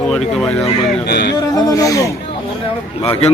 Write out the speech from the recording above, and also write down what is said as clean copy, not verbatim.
മേടിക്കാൻ 16 ബാക്കി.